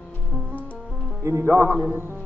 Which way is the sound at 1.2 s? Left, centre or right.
Right.